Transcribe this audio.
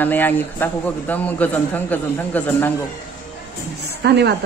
आंनि खोथाखौबो एकदम गोजोनथों गोजोनथों गोजोननांगौ। धन्यवाद।